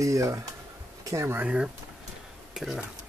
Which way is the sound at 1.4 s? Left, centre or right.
Centre.